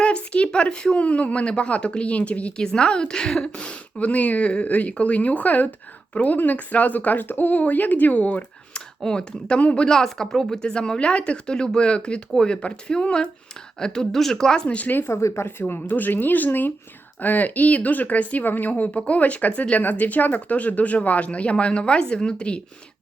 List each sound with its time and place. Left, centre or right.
0.0 s speech: left
9.9 s speech: centre
14.8 s speech: left
15.1 s speech: left
15.4 s speech: left
15.9 s speech: left
18.8 s speech: left